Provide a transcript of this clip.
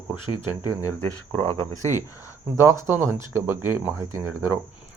ಕೃಷಿ ಜಂಟಿ ನಿರ್ದೇಶಕರು ಆಗಮಿಸಿ ದಾಸ್ತಾನು ಹಂಚಿಕೆ ಬಗ್ಗೆ ಮಾಹಿತಿ ನೀಡಿದರು.